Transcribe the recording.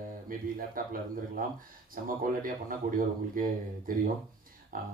Maybe லேப்டாப்பில் இருந்திருக்கலாம். செம்ம குவாலிட்டியாக பண்ணக்கூடியவர் உங்களுக்கே தெரியும்.